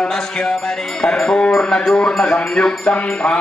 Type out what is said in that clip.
கற்பூர்ண சூர்ண சம்யுக்தம்.